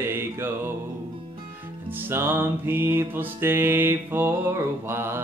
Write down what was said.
They go, and some people stay for a while.